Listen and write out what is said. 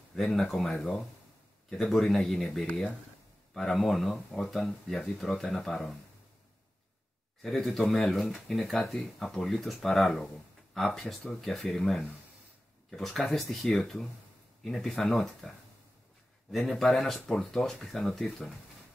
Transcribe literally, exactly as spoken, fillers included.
Δεν είναι ακόμα εδώ και δεν μπορεί να γίνει εμπειρία παρά μόνο όταν διαβεί πρώτα ένα παρόν. Ξέρει ότι το μέλλον είναι κάτι απολύτως παράλογο, άπιαστο και αφηρημένο και πως κάθε στοιχείο του είναι πιθανότητα. Δεν είναι παρά ένας πολτός πιθανοτήτων.